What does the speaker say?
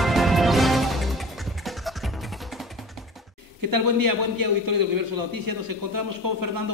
¿Qué tal? Buen día, auditorio del Universo de la Noticia. Nos encontramos con Fernando.